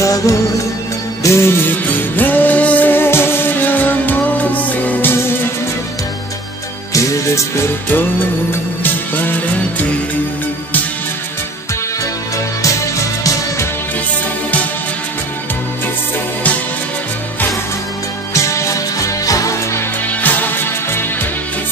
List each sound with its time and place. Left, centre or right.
0.0 s music: left
6.9 s music: left
8.8 s music: left
12.6 s music: left
18.3 s music: left
20.1 s music: left